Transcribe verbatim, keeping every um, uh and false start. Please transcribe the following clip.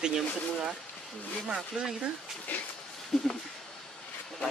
Cái nhiệm sinh mưa. Đi mà lưới đó.